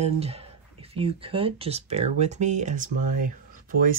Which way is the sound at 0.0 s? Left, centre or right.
Centre.